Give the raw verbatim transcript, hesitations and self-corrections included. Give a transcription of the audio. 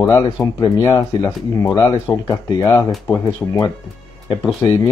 Morales son premiadas y las inmorales son castigadas después de su muerte. El procedimiento.